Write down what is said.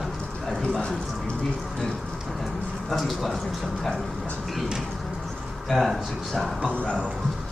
อธิบายตรงนี้นิดหนึ่งนะครับก็มีความสำคัญอย่างยิ่ง การศึกษาของเรา